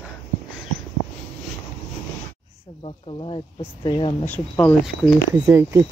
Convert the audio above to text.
Собака лает постоянно, чтоб палочку ей хозяйке.